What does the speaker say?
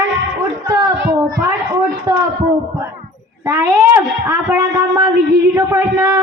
ઉડતો પોપટ, ઉડતો પોપટ. સાહેબ, આપણા ગામમાં વીજળીનો પ્રશ્ન.